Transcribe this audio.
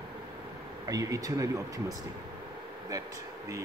Are you eternally optimistic that the